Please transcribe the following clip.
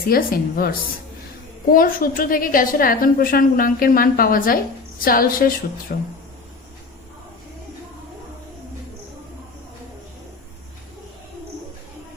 Inverse. কোন সূত্র থেকে গ্যাসের আয়তন প্রসারণ গুণাঙ্কের মান পাওয়া যায়? চার্লসের সূত্র।